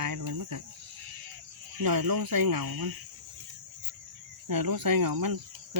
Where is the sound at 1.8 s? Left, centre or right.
Right.